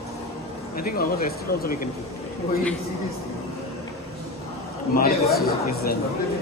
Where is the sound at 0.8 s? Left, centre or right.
Left.